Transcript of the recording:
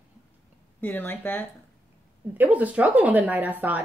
You didn't like that? It was a struggle on the night I saw it.